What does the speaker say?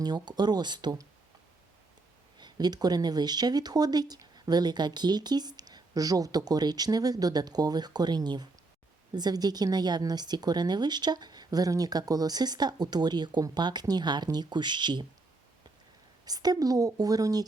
Росту. Від кореневища відходить велика кількість жовто-коричневих додаткових коренів. Завдяки наявності кореневища Вероніка колосиста утворює компактні гарні кущі. Стебло у Вероніки